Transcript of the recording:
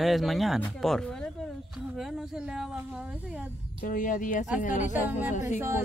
Es mañana, por. Duele, pero todavía no se le ha bajado eso ya. Pero ya días tiene los ojos así.